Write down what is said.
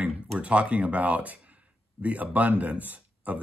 We're talking about the abundance of